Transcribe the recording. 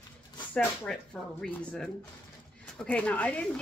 Separate for a reason. Okay, now I didn't